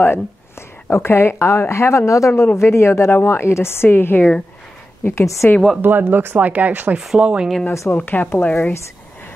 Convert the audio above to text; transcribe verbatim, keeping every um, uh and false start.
Okay, I have another little video that I want you to see here. You can see what blood looks like actually flowing in those little capillaries.